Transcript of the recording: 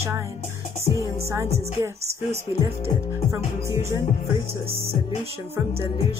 Shine, seeing signs as gifts, feels be lifted from confusion through to a solution, from delusion.